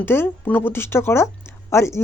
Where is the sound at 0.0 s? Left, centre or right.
Left.